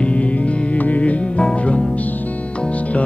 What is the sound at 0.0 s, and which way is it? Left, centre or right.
Music, left.